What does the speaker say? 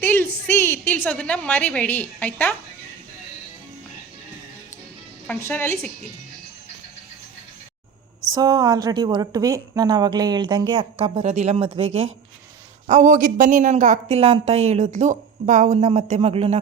ತಿಳಿಸಿ, ತಿಳಿಸೋದನ್ನು ಮರಿಬೇಡಿ, ಆಯಿತಾ? ಫಂಕ್ಷನಲ್ಲಿ ಸಿಗ್ತೀನಿ. ಸೊ ಆಲ್ರೆಡಿ ಹೊರಟ್ವಿ. ನಾನು ಆವಾಗಲೇ ಹೇಳ್ದಂಗೆ ಅಕ್ಕ ಬರೋದಿಲ್ಲ ಮದುವೆಗೆ. ಹೋಗಿದ್ದು ಬನ್ನಿ, ನನಗೆ ಆಗ್ತಿಲ್ಲ ಅಂತ ಹೇಳಿದ್ಲು. ಬಾವನ್ನ ಮತ್ತು ಮಗಳನ್ನ.